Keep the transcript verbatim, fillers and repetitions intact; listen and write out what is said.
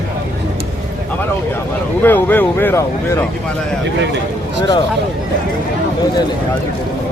हमारा हो गया, हमारा हो उभे उभे उभे राहा, उभे राहा, उभे राहा.